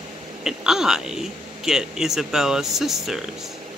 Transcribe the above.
And I get Isabella's sisters.